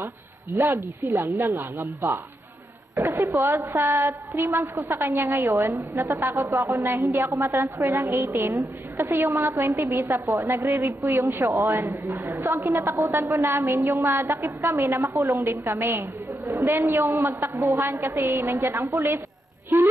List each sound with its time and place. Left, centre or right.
0.7 s a woman's voice: right
3.0 s a woman's voice: right
3.7 s a woman's voice: right
5.4 s a woman's voice: right
6.7 s a woman's voice: right
7.5 s a woman's voice: right